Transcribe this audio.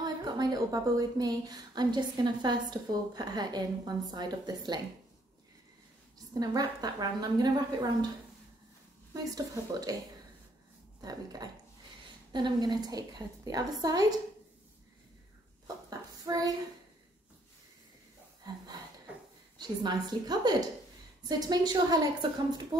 I've got my little bubble with me. I'm just going to first of all put her in one side of the sling. Just going to wrap that round. I'm going to wrap it round most of her body. There we go. Then I'm going to take her to the other side, pop that through, and then she's nicely covered. So to make sure her legs are comfortable,